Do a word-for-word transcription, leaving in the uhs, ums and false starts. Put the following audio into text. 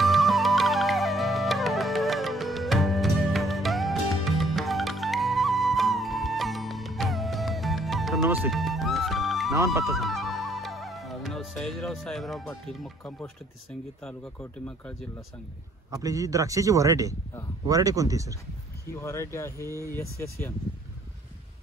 Sir नमस्ते, नाव आणि पत्ता सांगा सर. माझं नाव सयाजीराव साहेबराव पाटील, मुक्काम पोस्ट तिसंगी, तालुका कवठेमहांकाळ, जिल्हा सांगली. आपली जी द्राक्षाची व्हरायटी आहे, हा. व्हरायटी कोणती सर? ही व्हरायटी आहे S S N.